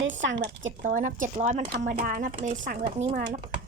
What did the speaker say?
ได้สั่งแบบ700นะครับ700มันธรรมดานะครับเลยสั่งแบบนี้มานะครับ